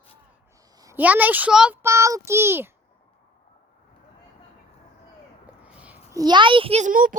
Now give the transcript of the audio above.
Я знайшов палки. Я їх візьму.